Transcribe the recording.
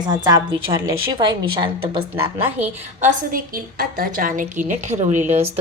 जाब विचारल्याशिवाय मी शांत बसणार नाही, असं देखील आता जानकीने ठरवलेलं असतं.